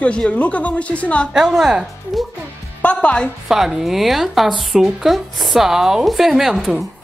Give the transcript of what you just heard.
Que hoje eu e Luca vamos te ensinar. É ou não é? Luca. Papai. Farinha, açúcar, sal, fermento.